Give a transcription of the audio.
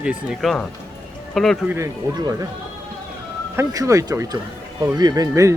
게 있으니까 컬러를 표기되는 거 어디로 가야 돼? 한큐가 있죠, 이쪽. 봐봐, 위에 맨.